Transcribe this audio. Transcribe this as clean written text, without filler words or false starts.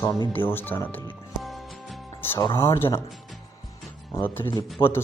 ಸ್ವಾಮಿ ದೇವಸ್ಥಾನದಲ್ಲಿ ಸಾವಿರಾರು ಜನ, ಒಂದು 10ರಿಂದ 20.